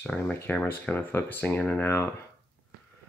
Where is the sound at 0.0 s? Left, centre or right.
Centre.